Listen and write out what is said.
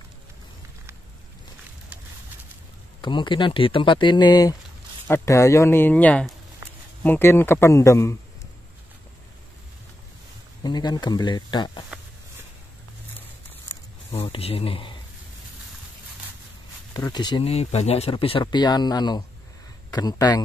Kemungkinan di tempat ini ada yoninya, mungkin kependem. Ini kan gembletak. Oh, di sini. Terus di sini banyak serpi-serpian anu genteng.